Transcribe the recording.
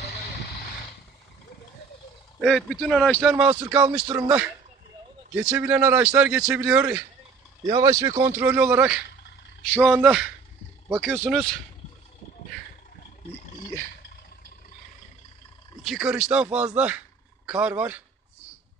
Evet, bütün araçlar mahsur kalmış durumda. Geçebilen araçlar geçebiliyor. Yavaş ve kontrollü olarak şu anda bakıyorsunuz. 2 karıştan fazla kar var.